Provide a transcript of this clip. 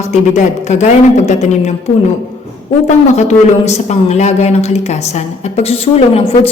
Aktibidad kagaya ng pagtatanim ng puno upang makatulong sa pangangalaga ng kalikasan at pagsusulong ng food.